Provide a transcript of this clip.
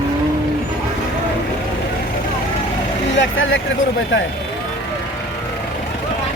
3 লাখ 4 লাখ টাকা গরু পাইতায়।